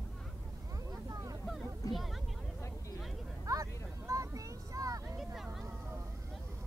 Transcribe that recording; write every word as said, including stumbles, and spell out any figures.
あ、電車。